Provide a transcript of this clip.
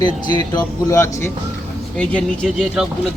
যে টবগুলো আছে, এই যে নিচে যে টবগুলো।